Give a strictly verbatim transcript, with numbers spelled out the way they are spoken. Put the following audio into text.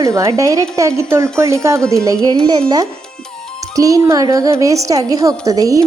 ಡೈರೆಕ್ಟಾಗಿ ತೊಳ್ಕೊಳ್ಳಿಕ್ಕೆ ಆಗೋದಿಲ್ಲ, ಎಳ್ಳೆಲ್ಲ ಕ್ಲೀನ್ ಮಾಡುವಾಗ ವೇಸ್ಟ್ ಆಗಿ ಹೋಗ್ತದೆ. ಈ.